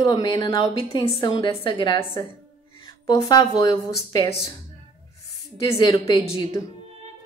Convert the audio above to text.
Filomena na obtenção dessa graça. Por favor, eu vos peço dizer o pedido.